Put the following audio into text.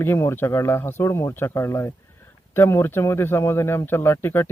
मोर्चा काढला, हसोड मोर्चा काढला आहे. त्या मोर्चामध्ये समाजाने आमच्या लाठीकाठी.